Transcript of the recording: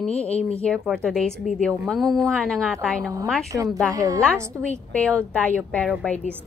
Amy here for today's video. Mangunguha na nga tayo ng mushroom dahil last week failed tayo, pero by this